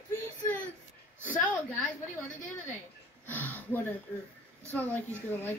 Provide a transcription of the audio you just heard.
Pieces! So, guys, what do you want to do today? Whatever. It's not like he's gonna like.